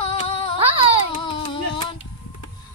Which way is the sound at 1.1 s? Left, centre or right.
Centre.